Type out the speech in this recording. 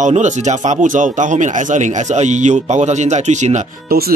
Note 10加发布之后，到后面的 S20、S21U，包括到现在最新的，都是。